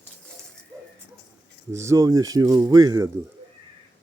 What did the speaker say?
З зовнішнього вигляду.